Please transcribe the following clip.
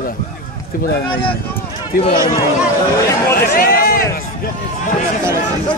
Τίποτα δεν έγινε. Τίποτα δεν έγινε.